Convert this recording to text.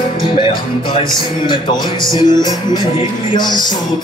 Me antaisimme toisillemme hiljaisuutta.